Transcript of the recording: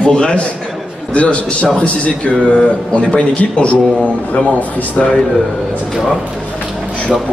Progresse. Déjà, je tiens à préciser que on n'est pas une équipe, on joue vraiment en freestyle, etc. Je suis là pour